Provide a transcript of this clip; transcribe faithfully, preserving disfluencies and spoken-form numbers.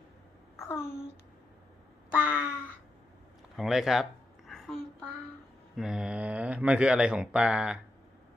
ของ ปลา ของอะไรครับ ของปลา นะมันคืออะไรของปลา